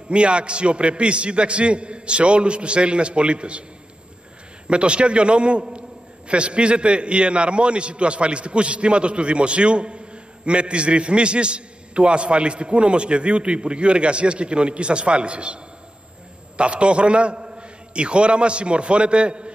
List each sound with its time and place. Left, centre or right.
0.1 s a man's voice: right
4.6 s a man's voice: right